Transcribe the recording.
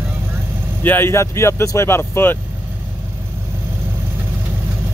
Yeah, you'd have to be up this way about a foot.